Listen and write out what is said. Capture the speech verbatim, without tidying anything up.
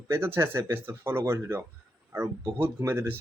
পেজত চাই আছে, পেজটো ফ'ল' কৰি থৈ দিয়ক আৰু বহুত ঘুমাই।